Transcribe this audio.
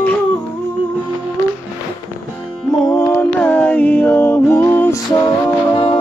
Mo nai ou uso.